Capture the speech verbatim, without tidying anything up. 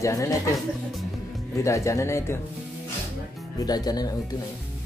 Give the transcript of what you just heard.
Janan itu. Lu dajanan itu. Lu dajanan itu nih.